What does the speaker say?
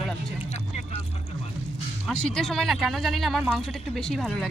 লাগছে। আর শীতের সময় না কেন জানি না আমার মাংসটা একটু বেশি ভালো লাগে।